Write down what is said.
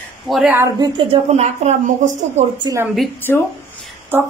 পরে আরবিতে যখন আকরাব মুখস্থ করছিলাম বিচ্ছু, তখন।